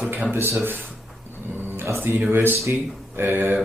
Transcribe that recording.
Campus of the university.